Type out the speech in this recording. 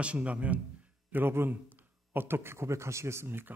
하신다면 여러분 어떻게 고백하시겠습니까?